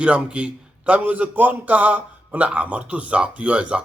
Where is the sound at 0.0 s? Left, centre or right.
Right.